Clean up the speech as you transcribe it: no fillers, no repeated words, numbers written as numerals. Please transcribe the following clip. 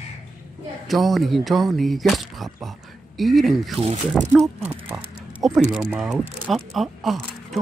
Johnny, Johnny, yes, Papa. Eating sugar, no, Papa. Open your mouth, ah, ah, ah.